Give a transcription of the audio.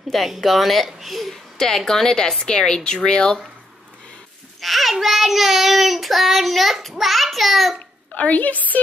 Daggone it. Daggone it, that scary drill. Are you serious?